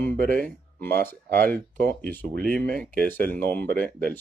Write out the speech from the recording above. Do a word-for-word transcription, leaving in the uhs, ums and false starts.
Nombre más alto y sublime, que es el nombre del